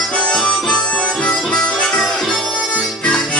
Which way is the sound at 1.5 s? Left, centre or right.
Centre.